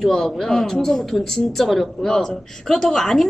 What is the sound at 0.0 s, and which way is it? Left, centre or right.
A woman's voice, centre.